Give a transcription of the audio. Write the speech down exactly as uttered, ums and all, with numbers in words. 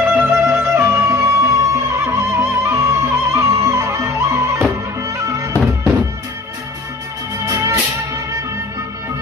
(no speech)